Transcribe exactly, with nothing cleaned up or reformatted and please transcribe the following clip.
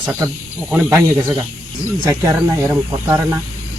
রাস্তাটা ওখানে ভাঙিয়ে গেছে গা, যাইতে পারে না, এরম করতে পারে না।